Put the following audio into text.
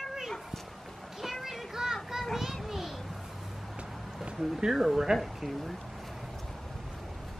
Carry the cop, come get me. You're a rat, Cambry.